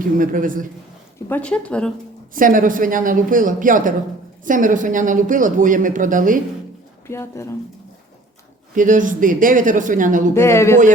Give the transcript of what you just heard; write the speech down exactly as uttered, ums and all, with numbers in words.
Ми привезли. Хіба четверо? Семеро свиня налупила, п'ятеро. Семеро свиня налупила, двоє ми продали. П'ятеро. Підожди, дев'ятеро свиня налупила, Дев'ятеро. двоє.